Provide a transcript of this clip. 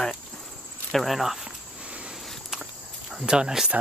Alright, it ran off. Until next time.